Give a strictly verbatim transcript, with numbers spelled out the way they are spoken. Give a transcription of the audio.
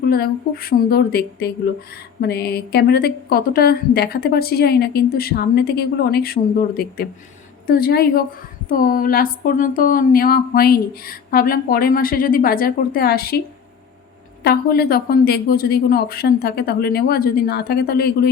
দেখো খুব সুন্দর দেখতে এগুলো, মানে ক্যামেরাতে কতটা দেখাতে পারছি জানি না, কিন্তু সামনে থেকে এগুলো অনেক সুন্দর দেখতে। তো যাই হোক, তো লাস্ট পর্যন্ত নেওয়া হয়নি। ভাবলাম পরের মাসে যদি বাজার করতে আসি তাহলে তখন দেখবো, যদি কোনো অপশান থাকে তাহলে নেবো, আর যদি না থাকে তাহলে এগুলো।